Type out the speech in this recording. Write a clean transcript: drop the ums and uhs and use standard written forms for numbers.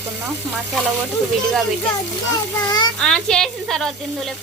మసాలా ఒకటి విడిగా పెట్టేసుకుందాం. చేసిన తర్వాత ఇందులో.